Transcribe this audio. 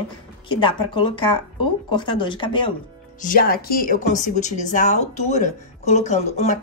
Que dá para colocar o cortador de cabelo. Já aqui eu consigo utilizar a altura, colocando uma